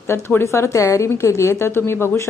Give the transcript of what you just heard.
तर थोडीफार तयारी मी केली आहे, तर तुम्ही बघू शकता.